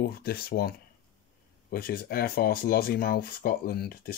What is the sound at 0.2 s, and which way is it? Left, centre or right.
Speech, left.